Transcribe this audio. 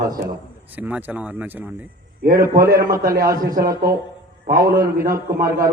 సింహాచలం అరుణాచలం అండి. 7 పోలేరమ్మ తల్లి ఆశీస్సులతో పావులూరు వినోద్ కుమార్ గారు.